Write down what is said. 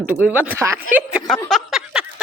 টুকুই বা থাকে।